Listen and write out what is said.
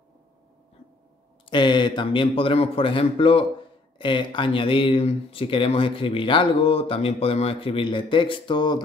También podremos, por ejemplo, añadir, si queremos escribir algo, también podemos escribirle texto,